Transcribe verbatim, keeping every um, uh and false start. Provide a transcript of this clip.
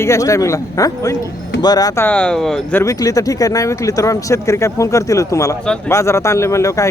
Gas टायमिंगला. हां, बरं. आता अं, जर विकली तर ठीक आहे, नाही विकली तर आमचे शेतकरी काय फोन करतील तुम्हाला. बाजारात आणले म्हणल्यावर काय.